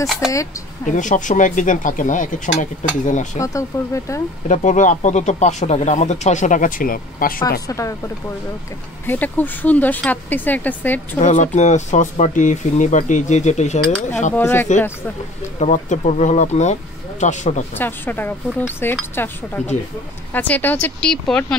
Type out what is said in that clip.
Set. এগুলো সবসময় এক ডিজাইন থাকে না, এক এক সময় এক একটা ডিজাইন আসে। কত পড়বে এটা? এটা পড়বে আপাতত 500 টাকা। এটা আমাদের 600 টাকা ছিল, 500 টাকা। 500 টাকা করে পড়বে। ওকে, এটা খুব সুন্দর 7 পিসের একটা সেট। ছোট হলো আপনার সস বাটি, ফিরনি বাটি, যে যেটা হিসাবে 7 পিসের সেট। এটা মাত্র পড়বে হলো আপনার 400 টাকা। 400 টাকা পুরো সেট, 400 টাকা। জি। আচ্ছা, এটা হচ্ছে টি পট, মানে।